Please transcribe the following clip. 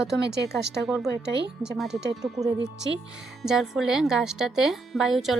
প্রথমে যে কাজটা করব এটাই, যে মাটিটা একটু কুড়ে দিচ্ছি, যার ফলে গাছটাতে বায়ু।